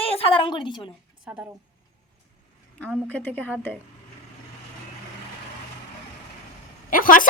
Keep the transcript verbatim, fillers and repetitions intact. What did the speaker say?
সাদা রং করে দিয়েছে মনে হয়। সাদা রং। আমার মুখের থেকে হাত দেয়। এ ফর্সা।